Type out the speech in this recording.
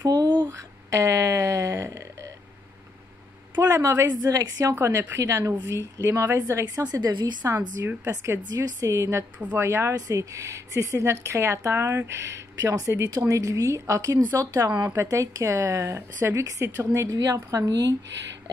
Pour la mauvaise direction qu'on a prise dans nos vies. Les mauvaises directions, c'est de vivre sans Dieu, parce que Dieu, c'est notre pourvoyeur, c'est notre créateur, puis on s'est détourné de lui. OK, nous autres, peut-être que celui qui s'est tourné de lui en premier,